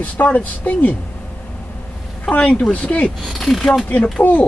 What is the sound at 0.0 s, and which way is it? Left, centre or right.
Speech, left.